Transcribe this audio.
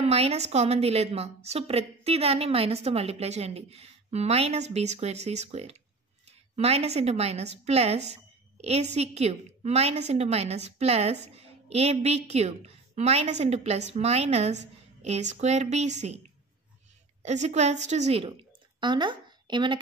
Minus common తీయలేదు మా, so ప్రతి దాన్ని మైనస్తో multiply చేయండి. Minus b square c square, minus into minus plus AC cube, minus into minus plus AB cube, minus into plus minus a square BC is equals to 0. అవునా? ఏమైనా?